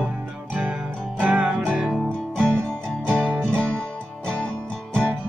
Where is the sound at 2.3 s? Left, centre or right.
Left.